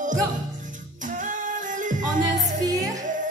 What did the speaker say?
Go. On inspire.